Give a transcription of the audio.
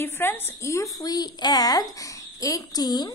Friends, if we add 18